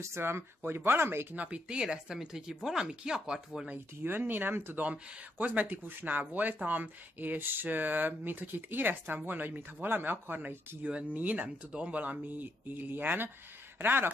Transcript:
Esküszöm, hogy valamelyik nap itt éreztem, mint hogy valami ki akart volna itt jönni, nem tudom, kozmetikusnál voltam, és mint hogy itt éreztem volna, hogy mintha valami akarna itt kijönni, nem tudom, valami alien.